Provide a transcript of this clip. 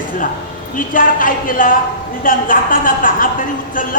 दिसला. विचार काय केला, निदान जाता जाता हा तरी उचलला.